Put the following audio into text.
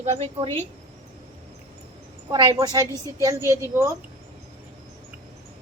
এভাবে করি। কড়াই বসাই দিছি, তেল দিয়ে দিব।